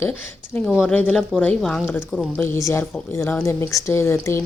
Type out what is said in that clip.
So நீங்கள் ஒரு இதில் போய் வாங்குறதுக்கு ரொம்ப ஈஸியாக இருக்கும். இதெல்லாம் வந்து மிக்ஸ்டு, இது தேன்.